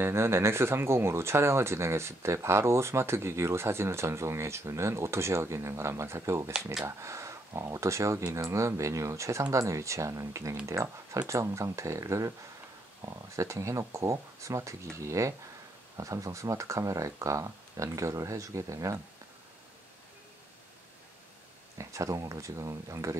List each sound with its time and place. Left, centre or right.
0.0 s speech: right
21.7 s speech: right